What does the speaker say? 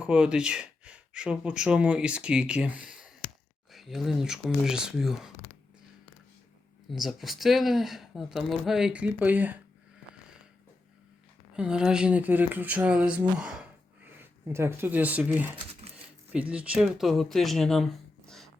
Ходить, що по чому і скільки. Ялиночку ми вже свою запустили, вона там моргає, кліпає. Наразі не переключали зму. Так, тут я собі підлічив, того тижня нам.